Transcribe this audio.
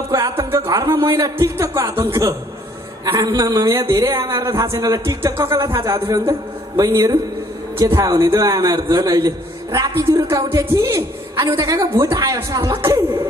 को आतङ्क, घरमा महिला टिकटकको आतङ्क। आमामा यहाँ धेरै आमाहरूलाई थाहा छैन होला टिकटक, कसलाई थाहा छ? हात उठाउनु त बहिनीहरू, के थाहा हुने त आमाहरू झन् अहिले। राति जुरुक्क उठेको थिएँ अनि उता कहाँको भूत आयो सर्लक्कै।